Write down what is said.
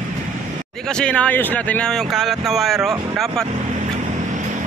Di kasi inaayos na, tingnan mo yung kalat na wire, oh. Dapat.